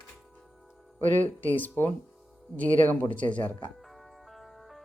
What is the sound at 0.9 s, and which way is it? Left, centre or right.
Speech, left.